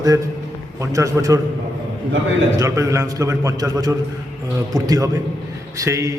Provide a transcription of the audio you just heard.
আমাদের 50 বছর, জলপাইগুড়ি লায়ন্স ক্লাবের 50 বছর পূর্তি হবে। সেই।